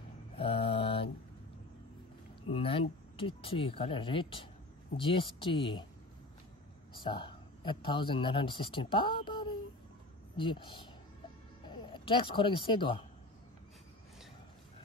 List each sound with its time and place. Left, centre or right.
0.4 s mantra: centre
2.4 s speech: centre
6.9 s speech: centre